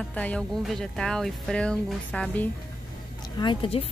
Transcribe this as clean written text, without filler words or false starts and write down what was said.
E algum vegetal e frango, sabe? Ai, tá difícil.